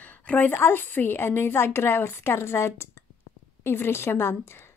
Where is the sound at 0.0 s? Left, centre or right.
Left.